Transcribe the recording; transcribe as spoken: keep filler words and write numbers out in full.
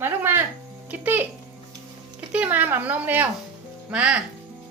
มาลูกมา คิตตี้ คิตตี้มาหม่ำนมเร็ว มา